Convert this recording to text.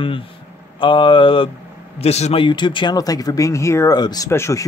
This is my YouTube channel. Thank you for being here. A special